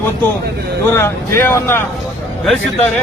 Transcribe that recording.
ಇವತ್ತು ಇವರ ಜಯವನ್ನ ಗಳಿಸಿದ್ದಾರೆ.